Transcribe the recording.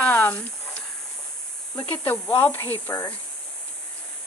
Look at the wallpaper.